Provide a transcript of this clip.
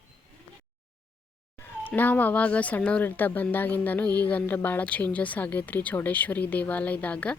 ನಾವು ಅವಾಗ ಸಣ್ಣವ್ರಿರ್ತಾ ಬಂದಾಗಿಂದನೂ ಈಗಂದ್ರೆ ಭಾಳ ಚೇಂಜಸ್ ಆಗೈತ್ರಿ ಚೌಡೇಶ್ವರಿ ದೇವಾಲಯದಾಗ.